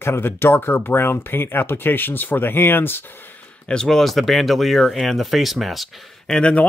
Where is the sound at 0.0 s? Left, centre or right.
Left.